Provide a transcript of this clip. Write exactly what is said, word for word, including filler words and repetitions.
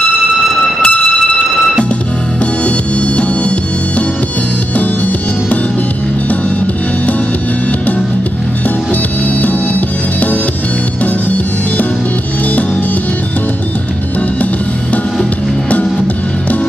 (no speech)